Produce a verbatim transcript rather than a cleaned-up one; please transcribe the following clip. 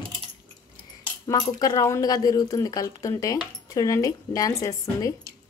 మా కుక్కర్ రౌండ్గా తిరుగుతుంది కలుపుతుంటే, చూడండి డ్యాన్స్ వేస్తుంది.